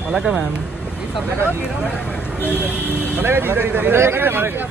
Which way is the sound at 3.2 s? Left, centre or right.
Right.